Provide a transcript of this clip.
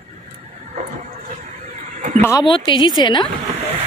बहाव बहुत तेजी से है ना।